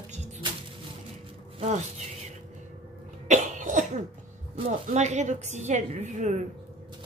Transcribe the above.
Oh, bon, malgré l'oxygène, je.